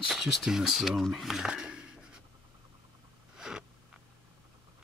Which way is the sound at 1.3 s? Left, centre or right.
Centre.